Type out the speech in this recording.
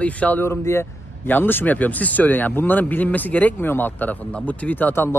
İfşalıyorum diye yanlış mı yapıyorum? Siz söyleyin yani. Bunların bilinmesi gerekmiyor mu halk tarafından? Bu tweet'i atan.